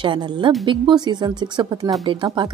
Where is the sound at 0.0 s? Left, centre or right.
Centre.